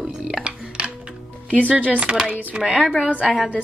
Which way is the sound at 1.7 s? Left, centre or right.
Right.